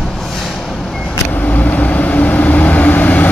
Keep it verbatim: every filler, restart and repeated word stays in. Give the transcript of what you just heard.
(no speech)